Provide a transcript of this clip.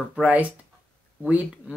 Surprised with.